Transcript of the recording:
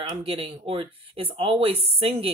I'm getting, or is always singing.